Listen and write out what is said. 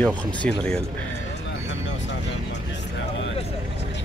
150 ريال.